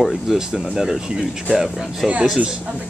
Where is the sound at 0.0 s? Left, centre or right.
Centre.